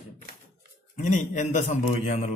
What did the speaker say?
ഇനി എന്താ സംഭവിക്കുക എന്നുള്ളത്.